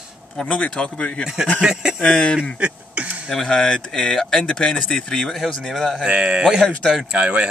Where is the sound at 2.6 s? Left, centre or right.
Right.